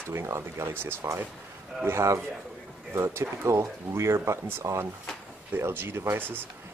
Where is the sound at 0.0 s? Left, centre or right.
Right.